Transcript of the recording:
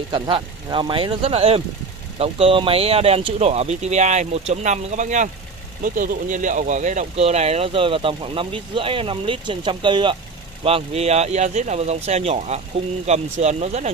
Cẩn thận, máy nó rất là êm. Động cơ máy đen chữ đỏ VTVI 1.5 các bác nhá. Mức tiêu thụ nhiên liệu của cái động cơ này nó rơi vào tầm khoảng 5 lít rưỡi, 5 lít trên 100 cây ạ. Vâng, vì Yaris là một dòng xe nhỏ, khung gầm sườn nó rất là